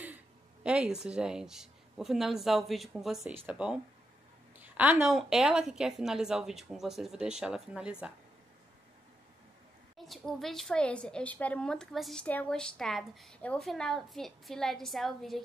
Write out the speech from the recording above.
É isso, gente. Vou finalizar o vídeo com vocês, tá bom? Ah, não. Ela que quer finalizar o vídeo com vocês. Vou deixar ela finalizar. Gente, o vídeo foi esse. Eu espero muito que vocês tenham gostado. Eu vou finalizar o vídeo.